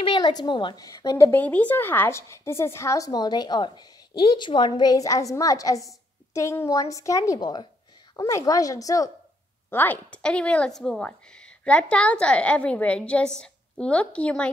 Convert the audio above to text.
Anyway, let's move on. When the babies are hatched, this is how small they are. Each one weighs as much as Ting one's candy bar. Oh my gosh, that's so light. Anyway, let's move on. Reptiles are everywhere. Just look, you might.